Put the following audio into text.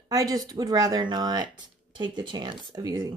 I just would rather not take the chance of using